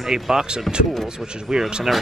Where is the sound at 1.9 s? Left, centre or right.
Centre.